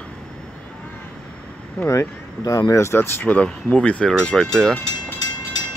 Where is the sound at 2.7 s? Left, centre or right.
Left.